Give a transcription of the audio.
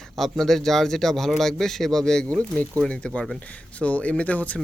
আপনাদের যার যেটা ভালো লাগবে সেভাবে এগুলো মেক করে নিতে পারবেন। সো এমনিতে হচ্ছে।